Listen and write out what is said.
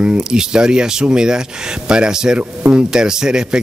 Historias Húmedas para hacer un tercer espectáculo.